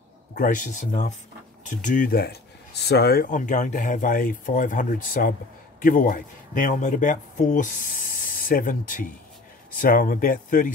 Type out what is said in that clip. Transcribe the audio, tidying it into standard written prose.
Gracious enough to do that. So I'm going to have a 500 sub giveaway. Now I'm at about 470. So I'm about 30